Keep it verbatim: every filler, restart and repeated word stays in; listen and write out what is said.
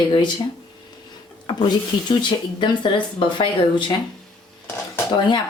ગઈ છે. આપણું જે ખીચું છે એકદમ સરસ બફાઈ ગયું છે. તો અહીંયા.